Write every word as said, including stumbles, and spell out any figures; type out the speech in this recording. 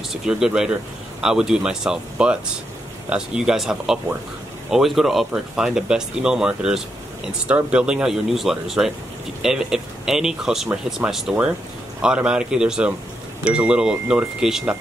If you're a good writer, I would do it myself, but that's, you guys have Upwork. Always go to Upwork, find the best email marketers, and start building out your newsletters, right? If, you, if, if any customer hits my store, automatically there's a there's a little notification that